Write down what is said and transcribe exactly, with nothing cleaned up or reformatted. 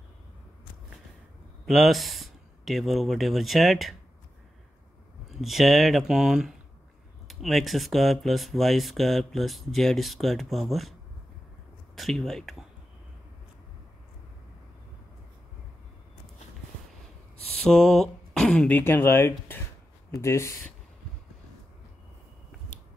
plus debor over debor z, z upon x square plus y square plus z square to power three by two. So we can write this.